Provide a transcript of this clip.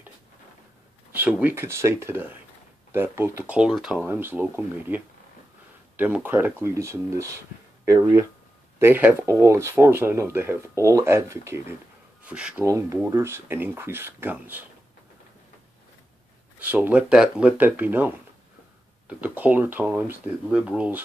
So we could say today that both the Caller Times, local media, Democratic leaders in this area, they have all, as far as I know, they have all advocated for strong borders and increased guns. So let that be known, that the Caller Times, the liberals,